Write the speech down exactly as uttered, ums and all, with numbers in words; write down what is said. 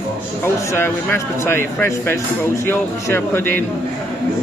Also with mashed potato, fresh vegetables, Yorkshire pudding.